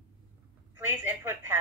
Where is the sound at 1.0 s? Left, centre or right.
Centre.